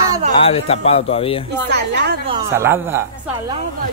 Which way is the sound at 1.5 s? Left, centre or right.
Right.